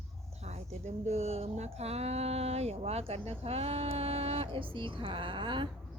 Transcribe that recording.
ถ่ายแต่เดิมๆนะคะ อย่าว่ากันนะคะ FC ขา